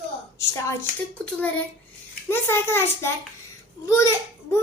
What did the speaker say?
İşte açtık kutuları. Neyse arkadaşlar. Bu